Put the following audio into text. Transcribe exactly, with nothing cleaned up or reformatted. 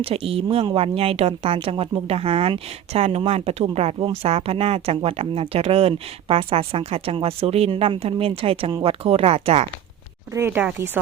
ชะอีเมืองวันใหญ่ดอนตาลจังหวัดมุกดาหาร ชานุมานปทุมราชวงศาพนาจังหวัดอำนาจเจริญ ปราสาทสังขะจังหวัดสุรินทร์ลำทันเมนชัยจังหวัดโคราชจ้ะ เรดาร์ที่